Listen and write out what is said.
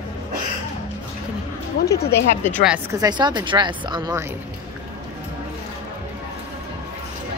I wonder, do they have the dress? Because I saw the dress online.